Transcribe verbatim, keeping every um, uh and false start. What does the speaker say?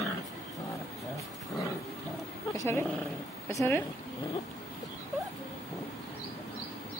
Hvad så det? Hvad så det?